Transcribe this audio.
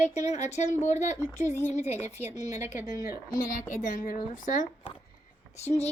Beklemeden açalım. Bu arada 320 TL fiyatını merak edenler olursa. Şimdi.